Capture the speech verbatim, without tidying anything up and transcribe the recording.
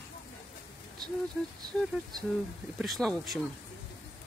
И пришла, в общем.